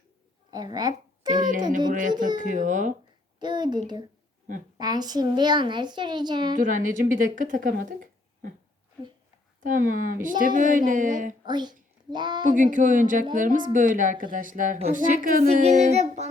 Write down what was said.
Evet. Ellerini buraya takıyor. Du du du. Hı. Ben şimdi onları süreceğim. Dur anneciğim, bir dakika, takamadık. Heh. Tamam, işte böyle. Oy. La, Bugünkü oyuncaklarımız böyle arkadaşlar. Pazartesi günü Hoşçakalın. de.